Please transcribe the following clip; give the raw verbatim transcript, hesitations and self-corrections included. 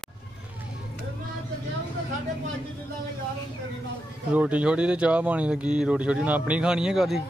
روٹی چھوٹی تے چاہ پانی تے کی؟ روٹی چھوٹی نال اپنی کھانی ہے کاہدی؟